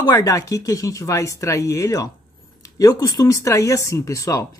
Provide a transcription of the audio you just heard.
Aguardar aqui que a gente vai extrair ele, ó. Eu costumo extrair assim, pessoal.